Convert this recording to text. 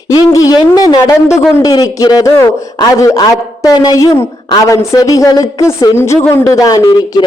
இங்கு என்ன நடந்து கொண்டிருக்கிறதோ அது அத்தனையும் அவன் செவிகளுக்கு சென்று கொண்டுதான் இருக்கிறது.